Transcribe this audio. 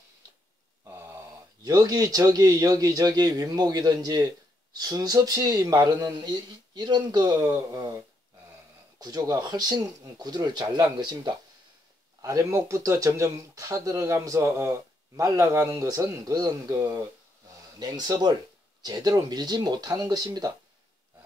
여기저기 여기저기 윗목이든지 순서 없이 마르는 이런 구조가 훨씬 구두를 잘 난 것입니다. 아랫목부터 점점 타들어가면서 말라가는 것은 그것은 냉습을 제대로 밀지 못하는 것입니다.